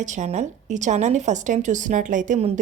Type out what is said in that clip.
Channel. ఈ ఛానల్ని first time చూస్తున్నట్లయితే ముందు.